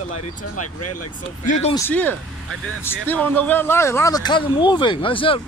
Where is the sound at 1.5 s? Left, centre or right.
Left.